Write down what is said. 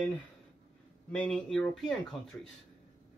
In many European countries.